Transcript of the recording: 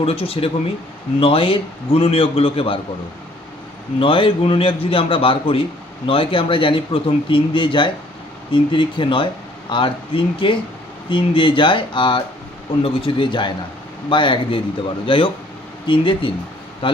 করেছো সেরকমই নয়ের গুণনীয়কগুলোকে বার করো। নয়ের গুণনীয়ক যদি আমরা বার করি, নয়কে আমরা জানি প্রথম 3 দিয়ে যায়, 3 তিরিক্ষে 9, আর 3কে 3 দিয়ে যায় আর অন্য কিছু দিয়ে যায় না, বা 1 দিয়ে দিতে পারো, যাই হোক 3 দিয়ে 3। তাহলে।